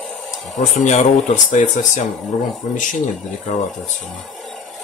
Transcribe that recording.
Просто у меня роутер стоит совсем в другом помещении, далековато отсюда.